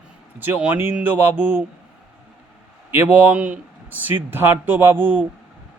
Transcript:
যে অনিন্দ্যবাবু এবং সিদ্ধার্থবাবু।